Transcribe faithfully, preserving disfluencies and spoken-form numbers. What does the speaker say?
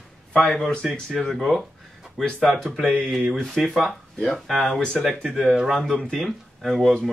Five or six years ago, we start to play with FIFA. Yeah. And we selected a random team and was.